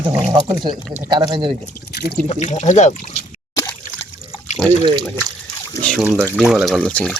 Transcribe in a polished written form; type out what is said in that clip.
কানা ফাইন দেখি দেখি। যাও। সুন্দর ডিমওয়ালা গলদা চিংড়ি।